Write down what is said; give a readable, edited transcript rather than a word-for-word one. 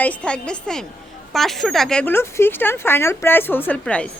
Price থাকবে same 500 টাকা। এগুলো fixed and final price, wholesale price.